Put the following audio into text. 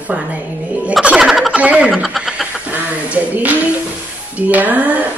Fana ini, ya kan? Nah, jadi dia.